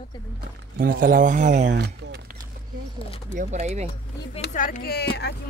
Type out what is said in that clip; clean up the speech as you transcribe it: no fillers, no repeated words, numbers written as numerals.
¿Dónde está la bajada? Yo por ahí ve. Y pensar que aquí.